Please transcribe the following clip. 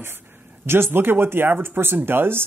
Just look at what the average person does.